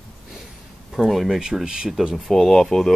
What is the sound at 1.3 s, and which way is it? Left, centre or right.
Speech, centre.